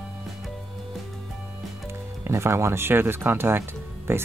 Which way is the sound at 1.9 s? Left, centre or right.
Right.